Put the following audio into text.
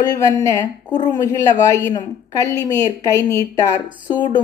கொள்வன்ன குறுமுகிழ வாயினும் கள்ளிமேற் கைநீட்டார் சூடும்.